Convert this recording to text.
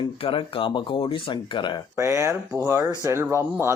சங்கர காமகோடி சங்கர. பெயர், புகழ், செல்வம்.